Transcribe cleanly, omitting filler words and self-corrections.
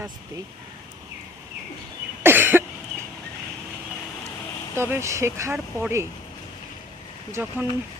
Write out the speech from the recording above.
আস্তে। তবে শেখার পরে যখন